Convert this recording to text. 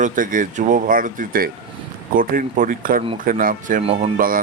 থেকে যুবভারতীতে কঠিন পরীক্ষার মুখে নামছে মোহনবাগান।